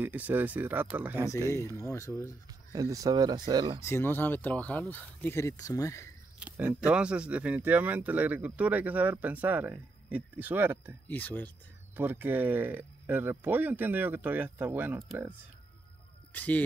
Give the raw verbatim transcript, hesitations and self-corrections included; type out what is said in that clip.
Y se deshidrata la gente. Ah, sí, no, eso es. Es de saber hacerla. Si no sabe trabajarlos, ligerito se muere. Entonces, definitivamente la agricultura hay que saber pensar, eh, y, y suerte. Y suerte. Porque el repollo entiendo yo que todavía está bueno el precio. Sí.